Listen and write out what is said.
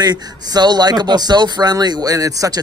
So likable, so friendly, and it's such a